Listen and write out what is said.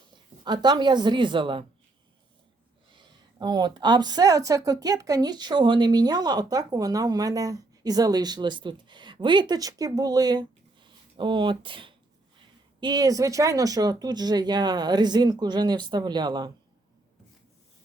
А там я зрізала. От. А все, оця кокетка нічого не міняла, отак вона в мене і залишилась тут. Виточки були. От. І, звичайно, що тут же я резинку вже не вставляла.